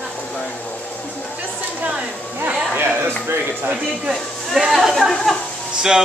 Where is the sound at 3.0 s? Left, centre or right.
Right.